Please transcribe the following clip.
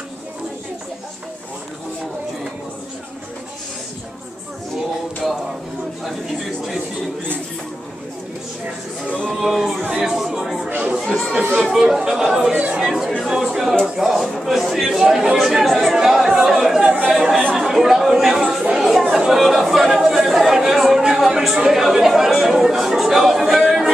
Oh, you're the one, Jesus. Oh, God. Thank you, Jesus. Oh, yes, Lord. Lord God, assist me, Lord God. Assist me, Lord God. Lord, I believe. Lord, I